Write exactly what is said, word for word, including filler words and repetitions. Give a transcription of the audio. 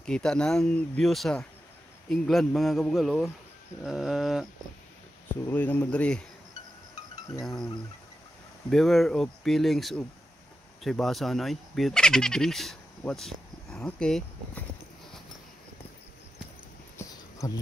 Kita na ang view sa England mga kabugal oh. Uh, suroy naman diri. Yang beware of feelings of say basa na ay bidris. What's okay.